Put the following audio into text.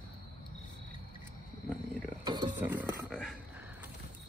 Man röra sig.